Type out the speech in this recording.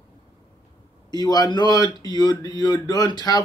You are not, you don't have.